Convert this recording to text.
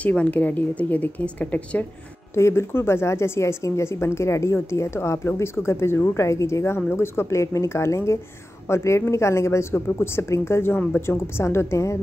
अच्छी बन के रेडी है। तो ये देखें इसका टेक्सचर, तो ये बिल्कुल बाज़ार जैसी आइसक्रीम जैसी बन के रेडी होती है। तो आप लोग भी इसको घर पे ज़रूर ट्राई कीजिएगा। हम लोग इसको प्लेट में निकालेंगे और प्लेट में निकालने के बाद इसके ऊपर कुछ स्प्रिंकल जो हम बच्चों को पसंद होते हैं।